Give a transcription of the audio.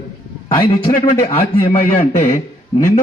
ఆయన ఇచ్చినటువంటి ఆజ్ఞ ఏమయ్యా అంటే, నిన్ను.